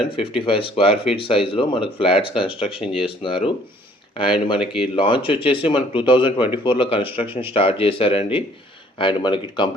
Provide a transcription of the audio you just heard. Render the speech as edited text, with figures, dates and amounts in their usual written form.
55 square feet సైజులో మనకు flats construction చేస్తున్నారు. అండ్ మనకి లాంచ్ వచ్చేసి మనకి 2024లో కన్స్ట్రక్షన్ స్టార్ట్ చేశారండి. అండ్ మనకి కంప్లీట్.